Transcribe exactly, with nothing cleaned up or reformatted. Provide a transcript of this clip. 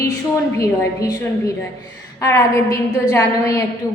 ভীষণ ভিড় হয়, ভীষণ ভিড় হয়। আর আগের দিন তো জানোই একটু।